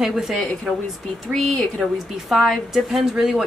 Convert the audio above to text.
With it, it could always be 3, it could always be 5, depends really what